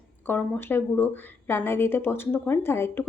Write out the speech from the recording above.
গরম মশলার গুঁড়ো রান্নায় দিতে পছন্দ করেন তারা একটু।